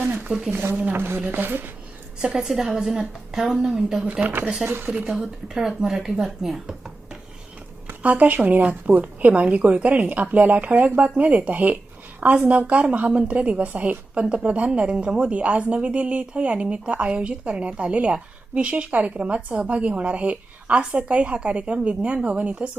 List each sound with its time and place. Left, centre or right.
0.3 s a woman's voice: centre
0.5 s speech: right
2.2 s a woman's voice: centre
4.0 s a woman's voice: right
4.6 s a woman's voice: centre
6.7 s dishes: centre
7.9 s a woman's voice: right